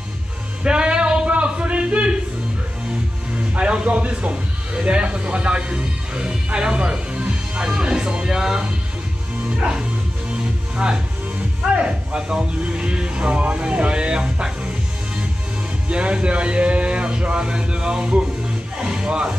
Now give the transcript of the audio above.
Derrière, on part sur les dips. Allez, encore 10 secondes. Et derrière, ça sera de la récup. Allez, encore une. Allez, je descends bien. Allez. Allez. Bras tendu, je ramène derrière. Tac. Bien derrière, je ramène devant, boum. Voilà.